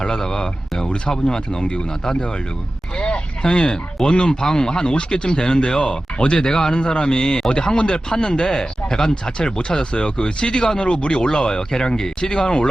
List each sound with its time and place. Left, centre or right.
0.0 s speech: centre